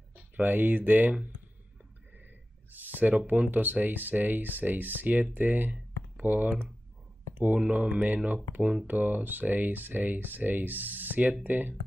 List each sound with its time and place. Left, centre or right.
0.1 s speech: right
2.7 s speech: right